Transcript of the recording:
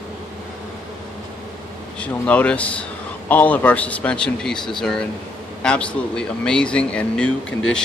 As you'll notice, all of our suspension pieces are in absolutely amazing and new condition.